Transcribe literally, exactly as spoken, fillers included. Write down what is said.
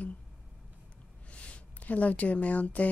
I love doing my own thing.